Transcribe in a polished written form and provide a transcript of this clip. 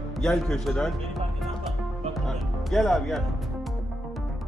Gel köşeden. Ha, gel abi gel.